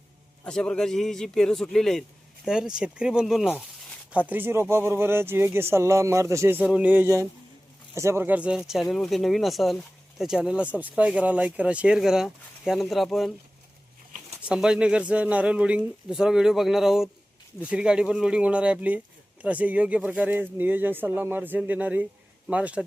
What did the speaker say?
अशा प्रकारची ही जी पेरं सुटलेली आहेत, तर शेतकरी बंधूंना खात्रीची रोपाबरोबरच योग्य सल्ला, मार्गदर्शन, सर्व नियोजन अशा प्रकारचं. चॅनलवरती नवीन असाल तर चॅनलला सबस्क्राईब करा, लाईक करा, शेअर करा. यानंतर आपण संभाजीनगरचं नारळ लोडिंग दुसरा व्हिडिओ बघणार आहोत. दुसरी गाडी पण लोडिंग होणार आहे आपली. तर असे योग्य प्रकारे नियोजन, सल्ला, मार्गदर्शन देणारी महाराष्ट्रात.